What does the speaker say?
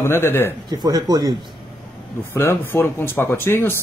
Né, Dedé? Que foi recolhido. Do frango foram quantos pacotinhos?